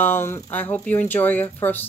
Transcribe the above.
I hope you enjoy